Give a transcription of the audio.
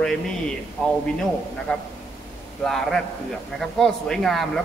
เรมี่ albino นะครับ ปลาแรดเผือกนะครับ ก็สวยงามแล้ว